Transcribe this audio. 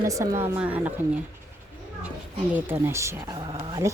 Na sa mga anak niya. Nandito na siya. Oh, halika.